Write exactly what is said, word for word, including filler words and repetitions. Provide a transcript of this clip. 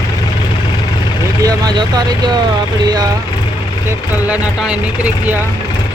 વિડીયોમાં જોતા રહીજો. આપણી આ ટ્રેક્ટર લઈને ટાણી નીકળી ગયા.